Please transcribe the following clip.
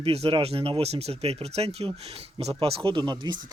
Заряджений на 85%, запас ходу на 200.